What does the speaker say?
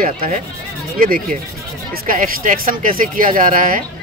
आता है। ये देखिए इसका एक्सट्रैक्शन कैसे किया जा रहा है।